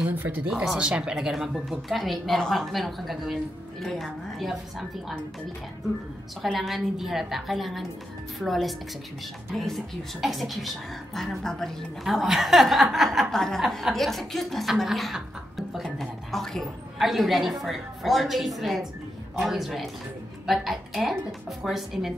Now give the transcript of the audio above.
Yun for today kasi syempre, alaga naman bugbog ka. Meron kang gagawin. Kaya nga You have something on the weekend. So, kailangan hindi halata. Kailangan flawless execution. May execution. Execution. Parang babarilin ako. Oo. Parang i-execute na si Maria. Maganda na tayo. Okay. Are you ready for your treatment? Always ready. Always ready. And of course,